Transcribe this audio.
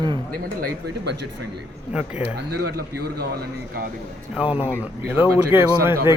ఏమంటే light weight, budget friendly. అందరూ అట్లా ప్యూర్ కావాలని కాదు కదా. అవునవును, ఏదో ఊరికే.